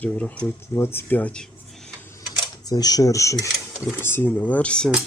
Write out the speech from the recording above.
Рахуйте, 25. Цей ширший, професійна версія.